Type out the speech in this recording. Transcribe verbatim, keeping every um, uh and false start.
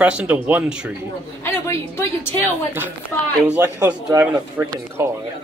Crashed into one tree. I know, but, you, but your tail went five. It was like I was driving a freaking car.